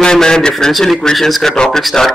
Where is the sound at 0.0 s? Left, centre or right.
Centre.